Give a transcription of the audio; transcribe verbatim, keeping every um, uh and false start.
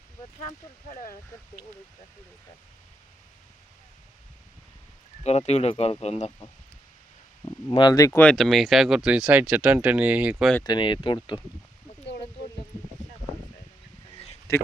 बरं थांब, तुला थोड्या वेळानं करते. उडीचा व्हिडिओ कॉल. परत व्हिडिओ कॉल करून दाखव मला. दे कोयता, मी काय करतोय, साईडच्या टणटणी हे कोयत्याने तोडतो. मग तेवढं तोडलं मग शाप दिसायला लागलं. ते.